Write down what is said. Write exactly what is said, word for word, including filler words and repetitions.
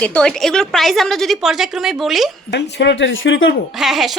তো এগুলোর প্রাইস আমরা যদি পর্যায়ক্রমে বলি। ষোলোটা শুরু করবো। হ্যাঁ হ্যাঁ।